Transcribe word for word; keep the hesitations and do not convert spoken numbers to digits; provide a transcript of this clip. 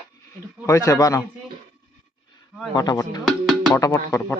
একটু food colour হয়েছে, বানাও। দিয়েছি। হয়, ফটাফট। হয়েছে গো। ফটাফট কর, ফট।